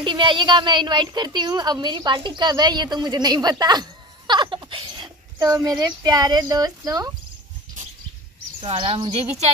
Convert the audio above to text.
में आइएगा, मैं इनवाइट करती हूँ। अब मेरी पार्टी कब है ये तो मुझे नहीं पता। तो मेरे प्यारे दोस्तों, तो आधा मुझे भी चाहिए।